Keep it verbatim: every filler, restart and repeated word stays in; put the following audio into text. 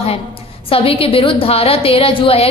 हैं। सभी के विरुद्ध धारा तेरह जुआ।